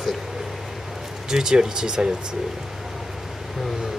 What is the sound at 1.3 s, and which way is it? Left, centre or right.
Speech, right.